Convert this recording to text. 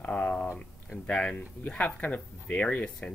And then you have kind of various